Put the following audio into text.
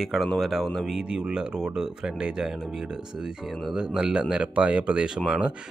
കടന്നു വരാവുന്ന വീതിയുള്ള റോഡ് ഫ്രണ്ടേജായാണ് വീട് സ്ഥിതി ചെയ്യുന്നത്. നല്ല നിരപ്പായ പ്രദേശമാണ്.